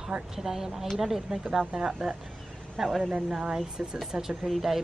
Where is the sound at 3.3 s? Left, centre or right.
Right.